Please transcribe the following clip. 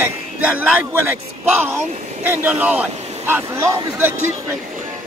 Their life will expound in the Lord as long as they keep faithful.